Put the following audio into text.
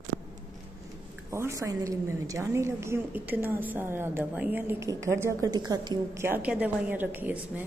और फाइनली मैं जाने लगी हूँ इतना सारा दवाइयाँ लेके। घर जाकर दिखाती हूँ क्या क्या दवाइयाँ रखी है इसमें।